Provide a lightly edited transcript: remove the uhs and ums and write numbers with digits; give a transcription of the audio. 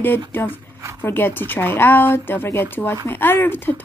Don't forget to try it out. Don't forget to watch my other tutorials.